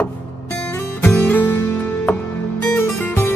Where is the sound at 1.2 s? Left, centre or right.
Left.